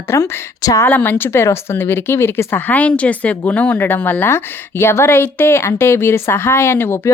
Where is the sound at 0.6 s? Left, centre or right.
Left.